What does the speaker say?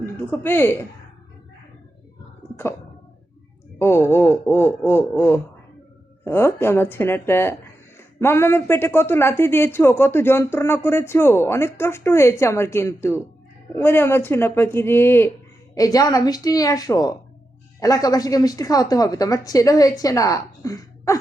দুধ খাবে? খাও। ও ও ও ও ও ওকে আমার ছেলেটা। মাম্মা, আমার পেটে কত লাথি দিয়েছো, কত যন্ত্রণা করেছো, অনেক কষ্ট হয়েছে আমার কিন্তু। ওরে আমার সোনা পাখি রে। এই যাও না, মিষ্টি নিয়ে আসো, এলাকাবাসীকে মিষ্টি খাওয়াতে হবে তো, আমার ছেলে হয়েছে না।